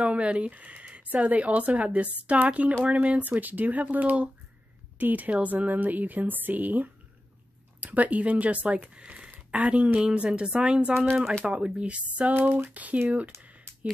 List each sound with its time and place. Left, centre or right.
0.0 s a woman's voice: right